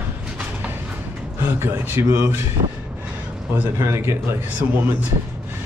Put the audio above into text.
Oh good, she moved. Wasn't trying to get like some woman's